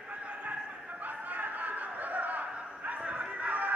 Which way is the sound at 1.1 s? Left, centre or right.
Right.